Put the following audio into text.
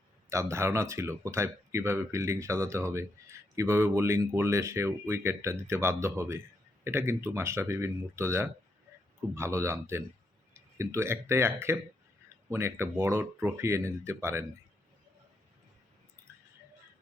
তার ধারণা ছিল কোথায় কীভাবে ফিল্ডিং সাজাতে হবে, কীভাবে বোলিং করলে সে উইকেটটা দিতে বাধ্য হবে। এটা কিন্তু মাশরাফি বিন মুর্তজা খুব ভালো জানতেন। কিন্তু একটাই আক্ষেপ, উনি একটা বড় ট্রফি এনে দিতে পারেননি।